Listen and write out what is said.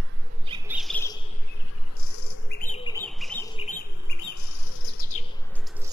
(no speech)